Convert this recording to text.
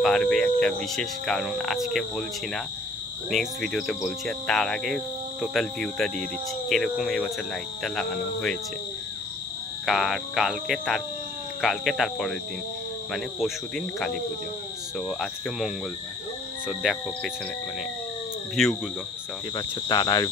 পারবে একটা বিশেষ কারণ, আজকে বলছি না, নেক্সট ভিডিওতে বলছি। আর তার আগে টোটাল ভিউটা দিয়ে দিচ্ছি কীরকম এবছর লাইটটা লাগানো হয়েছে। কালকে তারপরের দিন মানে পরশু দিন কালী পুজো। সো আজকে মঙ্গলবার। সো দেখো পেছনে মানে ভিউগুলো, দেখতে পাচ্ছ তারার।